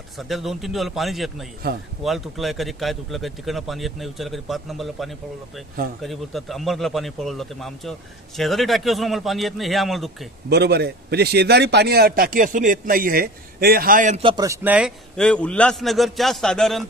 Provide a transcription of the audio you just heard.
सध्या 2-3 दिवस पाणीच येत नाही. वाल तुटलाय, कधी काय तुटलं, कधी तिकडनं पाणी येत नाही. विचार कधी 5 नंबरला पाणी पळवलं जातंय, कधी बोलतात अंबरनाथला पाणी पळवलं जातंय. मग आमच्या शेजारी टाकी असून आम्हाला पाणी येत नाही, हे आम्हाला दुःख आहे. बरोबर आहे. म्हणजे शेजारी पाणी टाकी असून येत नाही आहे, हा यांचा प्रश्न आहे. उल्हासनगरच्या साधारण.